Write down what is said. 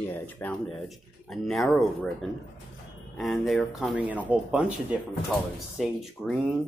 Edge, bound edge, a narrow ribbon, and they are coming in a whole bunch of different colors: sage green,